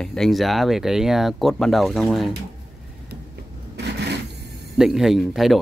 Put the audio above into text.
Đánh giá về cái cốt ban đầu xong rồi định hình thay đổi.